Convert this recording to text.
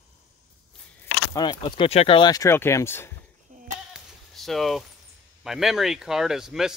All right, let's go check our last trail cams. Okay. So my memory card is